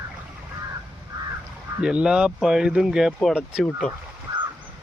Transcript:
എല്ലാ പഴുതും ഗ്യാപ്പും അടച്ചു വിട്ടോ.